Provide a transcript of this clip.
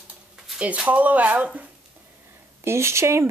Is hollow out these chambers.